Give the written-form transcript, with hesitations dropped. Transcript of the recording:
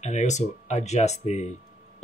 And I also adjust the